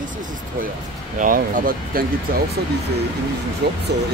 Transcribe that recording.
Ist, ist es teuer. Ja. Aber dann gibt es auch so diese in diesen Shops so.